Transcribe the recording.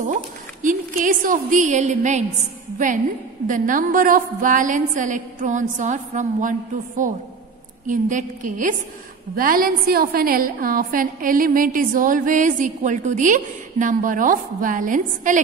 So, in case of the elements, when the number of valence electrons are from 1 to 4, in that case, valency of an element is always equal to the number of valence electrons.